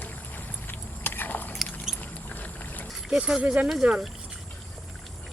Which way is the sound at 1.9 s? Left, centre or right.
Left.